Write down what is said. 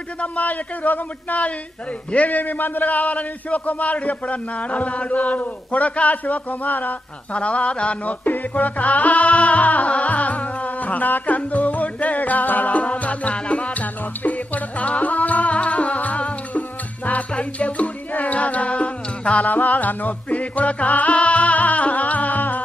పుట్టిందమ్మా, ఎక్కడ రోగం పుట్టినాయి, ఏమేమి మందులు కావాలని శివకుమారుడు ఎప్పుడన్నాడు. కొడకా శివకుమార తలవాద నొప్పి కొడకా నాకందు ఉంటేగా, నొప్పి కొడకా నాకైతే తలవాద నొప్పి కొడకా.